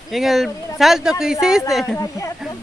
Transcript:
En el salto que hiciste.